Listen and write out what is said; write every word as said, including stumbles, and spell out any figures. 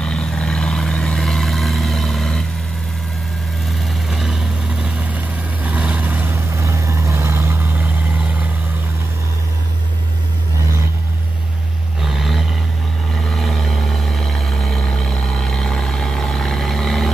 (no speech)